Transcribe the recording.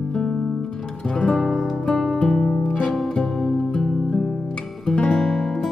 (no speech)